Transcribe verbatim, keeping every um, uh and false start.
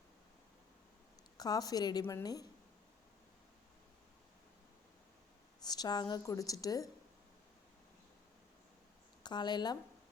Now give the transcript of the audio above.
Coffee ready பண்ணி ஸ்ட்ராங்காக குடிச்சிட்டு காலையில்.